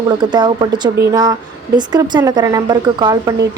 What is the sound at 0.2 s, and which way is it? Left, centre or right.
A woman's voice, centre.